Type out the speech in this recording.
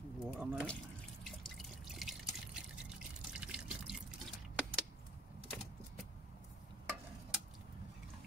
Water on that.